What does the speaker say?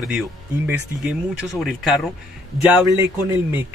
Perdido. Investigué mucho sobre el carro, ya hablé con el mecánico.